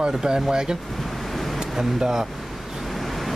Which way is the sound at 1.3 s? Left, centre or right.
Centre.